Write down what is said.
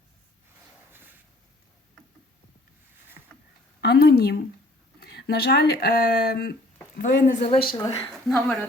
Анонім. На жаль, ви не залишили номера.